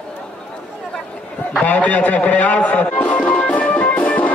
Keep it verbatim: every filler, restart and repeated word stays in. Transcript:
बहुत ही अच्छा प्रयास।